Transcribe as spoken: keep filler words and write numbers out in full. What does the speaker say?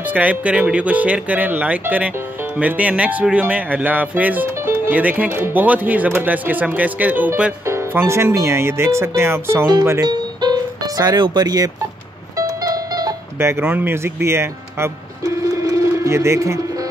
Subscribe करें, video को share करें, लाइक करें। मिलते हैं नेक्स्ट वीडियो में, अल्लाह हाफिज़। ये देखें बहुत ही ज़बरदस्त किस्म का, इसके ऊपर फंक्शन भी हैं, ये देख सकते हैं आप, साउंड वाले सारे ऊपर, ये बैकग्राउंड म्यूज़िक भी है। अब ये देखें।